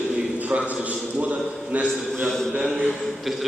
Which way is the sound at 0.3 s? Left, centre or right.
Right.